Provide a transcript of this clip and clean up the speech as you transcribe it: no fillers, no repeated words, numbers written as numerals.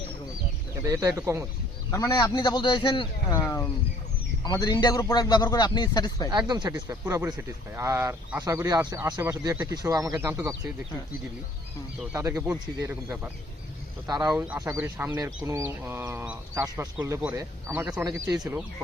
কিন্তু এটা একটু কম হচ্ছে। তার মানে আপনি যা বলতে চাইছেন, আমাদের India group product ব্যবহার করে আপনি স্যাটিসফাইড? একদম স্যাটিসফাই, পুরোপুরি স্যাটিসফাই। আর আশা করি আশেপাশে দু একটা কৃষক আমাকে জানতে চাচ্ছে যে কি কি দিলি, তো তাদেরকে বলছি যে এরকম ব্যাপার, তো তারাও আশা করি সামনের কোনো চাষবাস করলে পরে, আমার কাছে অনেকে চেয়েছিল।